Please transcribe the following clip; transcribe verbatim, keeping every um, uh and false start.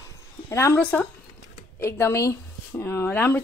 राम्रो छ, एकदमै राम्रो।